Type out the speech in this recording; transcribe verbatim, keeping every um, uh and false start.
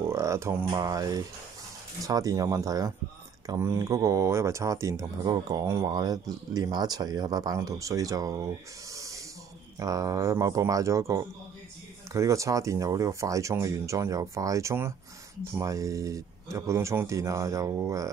誒同埋叉電有問題啦。咁嗰個因為叉電同埋嗰個講話咧連埋一齊嘅喺塊板嗰度，所以就誒某寶買咗一個，佢呢個叉電有呢個快充嘅原裝有快充啦，同埋有普通充電啊，有誒。